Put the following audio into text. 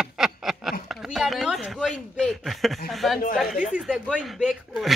We are not going back. But this is the going back call.